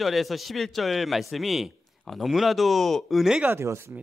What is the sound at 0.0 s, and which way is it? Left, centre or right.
Speech, centre.